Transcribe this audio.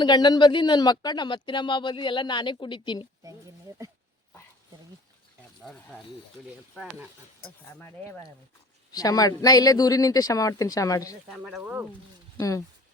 ಗಂಡನ ಬದ್ಲಿ, ನನ್ನ ಮಕ್ಕಳು, ನಮ್ಮ ಅತ್ತಿನಮ್ಮ ಬದ್ಲಿ ಎಲ್ಲ ನಾನೇ ಕುಡಿತೀನಿ. ಶ್ರಮ, ನಾ ಇಲ್ಲೇ ದೂರಿ ನಿಂತೆ ಶ್ರಮ ಮಾಡ್ತೀನಿ, ಶ್ರಮ ಮಾಡ್ರಿ. ಹ್ಞೂ.